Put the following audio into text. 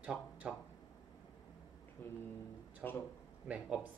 적, 적. 적. 네, 없.